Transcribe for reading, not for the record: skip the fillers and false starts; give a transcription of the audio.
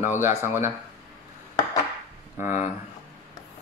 Nahugasan ko na.